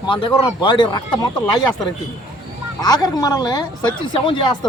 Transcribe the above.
మన దగ్గర ఉన్న బాడీ రక్తం మొత్తం లాగేస్తారు అంతే. ఆఖరికి మనల్ని సచ్చి శవం చేస్తారు.